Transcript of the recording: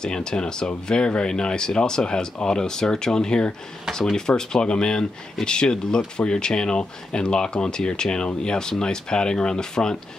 antenna. So very, very nice. It also has auto search on here. So when you first plug them in, it should look for your channel and lock onto your channel. You have some nice padding around the front.